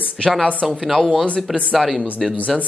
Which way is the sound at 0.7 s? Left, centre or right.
Centre.